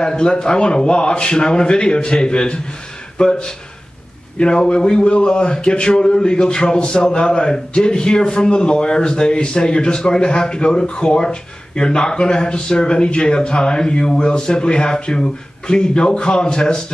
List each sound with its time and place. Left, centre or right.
0.0 s speech: left